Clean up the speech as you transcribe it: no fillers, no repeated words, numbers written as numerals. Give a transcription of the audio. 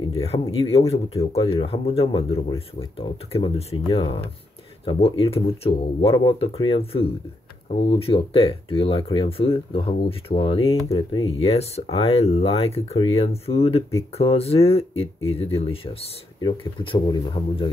이제 여기서부터 여기까지를 한 문장 만들어 버릴 수가 있다. 어떻게 만들 수 있냐? 자, 뭐 이렇게 묻죠. What about the Korean food? 한국 음식 어때? Do you like Korean food? 너 한국 음식 좋아하니? 그랬더니 Yes, I like Korean food because it is delicious. 이렇게 붙여버리면 한 문장이.